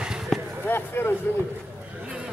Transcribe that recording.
Эх, Серый, извини.